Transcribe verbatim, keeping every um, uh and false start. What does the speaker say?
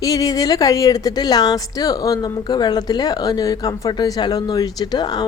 ഈ രീതിയിൽ കഴുകിയെടുത്തിട്ട് ലാസ്റ്റ് നമുക്ക് വെള്ളത്തിൽ ഒരു കംഫർട്ട് ശകലം ഒന്ന് ഒഴിച്ചിട്ട്.